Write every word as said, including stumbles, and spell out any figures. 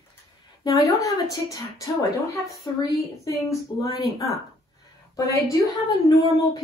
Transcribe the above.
Now I don't have a tic-tac-toe. I don't have three things lining up, but I do have a normal